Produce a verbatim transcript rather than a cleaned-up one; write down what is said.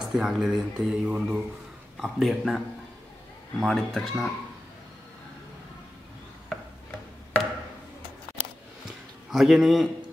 ಜಾಸ್ತಿ ಆಗಲಿದೆ ಅಂತ ಈ ಒಂದು ಅಪ್ಡೇಟ್ನ ಮಾಡಿದ ತಕ್ಷಣ. ಹಾಗೆಯೇ.